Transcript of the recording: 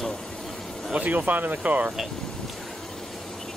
What you gonna find in the car?